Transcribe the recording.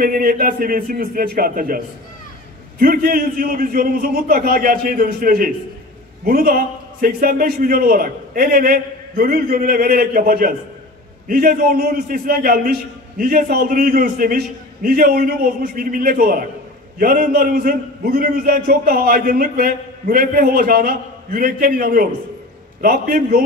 Medeniyetler seviyesinin üstüne çıkartacağız. Türkiye Yüzyılı vizyonumuzu mutlaka gerçeğe dönüştüreceğiz. Bunu da 85 milyon olarak el ele, gönül gönüle vererek yapacağız. Nice zorluğun üstesinden gelmiş, nice saldırıyı göğüslemiş, nice oyunu bozmuş bir millet olarak yarınlarımızın bugünümüzden çok daha aydınlık ve müreffeh olacağına yürekten inanıyoruz. Rabbim yolu